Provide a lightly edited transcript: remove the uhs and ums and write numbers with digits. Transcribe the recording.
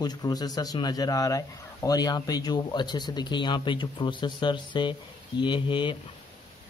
कुछ प्रोसेसर्स नज़र आ रहा है। और यहाँ पे जो अच्छे से देखिए, यहाँ पे जो प्रोसेसर से ये है।